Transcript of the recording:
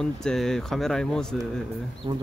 번째 카메라의 모습.